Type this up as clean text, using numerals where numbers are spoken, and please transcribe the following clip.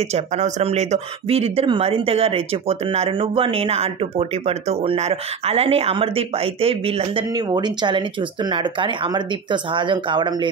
చెప్పనవసరం లేదు. వీరిద్దరు మరింతగా రెచ్చిపోతున్నారు. నువ్వా నేనా అంటూ పోటీ పడుతూ ఉన్నారు. అలానే అమర్దీప్ అయితే వీళ్ళందరినీ ఓడించాలని చూస్తున్నాడు. కానీ అమర్దీప్తో సహజం కావడం లేదు.